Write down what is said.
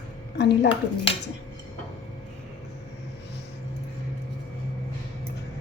आणि लाटून घ्यायचं आहे.